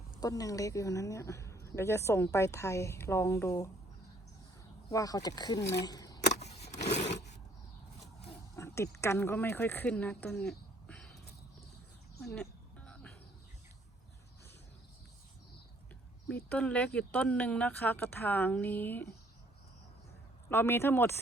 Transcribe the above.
ต้นยังเล็กอยู่นะเนี่ย เดี๋ยวจะส่งไปไทยลองดู ว่าเขาจะขึ้นไหม ติดกันก็ไม่ค่อยขึ้นนะต้นเนี้ย อันเนี้ย มีต้นเล็กอยู่ต้นหนึ่งนะคะ กระถางนี้ เรามีทั้งหมด